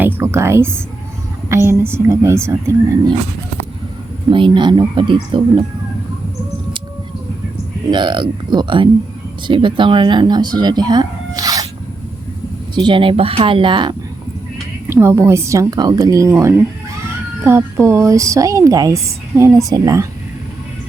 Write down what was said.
Ko guys. Ayan na sila guys. O, tingnan niyo. May na ano pa dito. Nagkuan. So, ibatang na na siya diha. Si Jan ay bahala. Mabuhay siyang kaugalingon. Tapos, so ayan guys. Ayan na sila.